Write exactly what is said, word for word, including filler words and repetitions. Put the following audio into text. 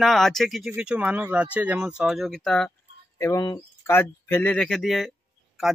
না, আছে, কিছু কিছু মানুষ আছে যেমন সহযোগিতা এবং কাজ ফেলে রেখে দিয়ে কাজ।